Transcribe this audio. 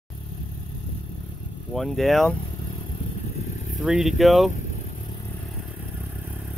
One down, three to go.